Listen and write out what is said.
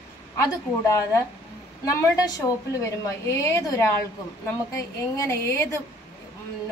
അതുകൂടാതെ നമ്മളുടെ ഷോപ്പിൽ വരുമ്പോൾ ഏതൊരാൾക്കും നമുക്ക് എങ്ങനെ ഏത്